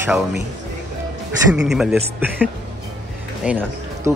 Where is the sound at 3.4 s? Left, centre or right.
Centre.